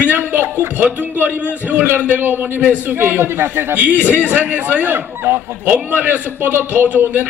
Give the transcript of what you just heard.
그냥 먹고 버둥거리면 세월 가는 데가 어머니 뱃속이에요. 이 세상에서요, 엄마 뱃속보다 더 좋은 데는.